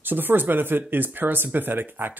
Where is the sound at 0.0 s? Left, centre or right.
Right.